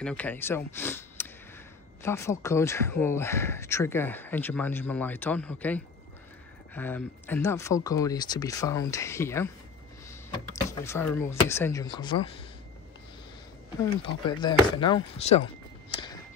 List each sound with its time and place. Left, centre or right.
0.0 s speech: centre
10.5 s speech: centre
13.7 s speech: centre
15.9 s a sound: centre